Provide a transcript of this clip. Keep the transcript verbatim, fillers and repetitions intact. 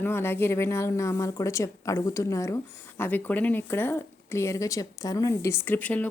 అలాగే ఇరవై నాలుగు నామాలు కూడా చెప్ అడుగుతున్నారు. అవి కూడా నేను ఇక్కడ క్లియర్గా చెప్తాను. నేను డిస్క్రిప్షన్లో.